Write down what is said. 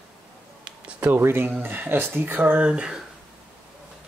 Still reading SD card.